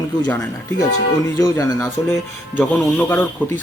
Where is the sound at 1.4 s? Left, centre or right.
Centre.